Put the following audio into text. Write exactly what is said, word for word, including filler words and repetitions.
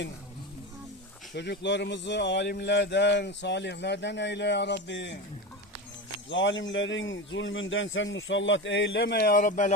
Çocuklarımızı alimlerden, salihlerden eyle ya Rabbi. Zalimlerin zulmünden sen musallat eyleme ya Rabbel.